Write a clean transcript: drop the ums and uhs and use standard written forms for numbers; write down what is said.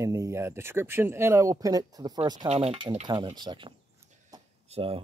In the description, and I will pin it to the first comment in the comment section. So